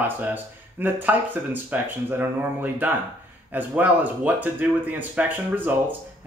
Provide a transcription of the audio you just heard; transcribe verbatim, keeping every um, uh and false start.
Process and the types of inspections that are normally done, as well as what to do with the inspection results.